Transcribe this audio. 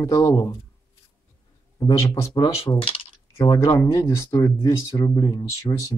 Металлолом. Я даже поспрашивал, килограмм меди стоит 200 рублей. Ничего себе.